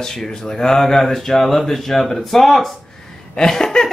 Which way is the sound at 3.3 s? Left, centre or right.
Centre.